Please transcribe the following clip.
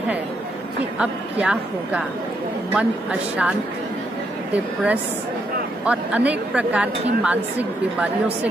है कि अब क्या होगा। मन अशांत, डिप्रेस और अनेक प्रकार की मानसिक बीमारियों से।